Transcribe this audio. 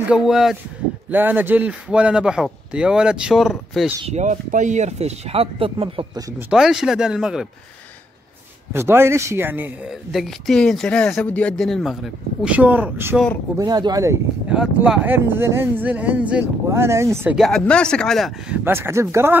القواد، لا أنا جلف ولا أنا بحط، يا ولد شر فش، يا ولد طير فش، حطت ما بحطش، مش ضايل شيء لأذان المغرب، مش ضايل إشي، يعني دقيقتين ثلاثة بدي يأذن المغرب، وشر شر وبنادوا علي اطلع انزل انزل انزل، وأنا انسى قاعد ماسك على جلف قرار.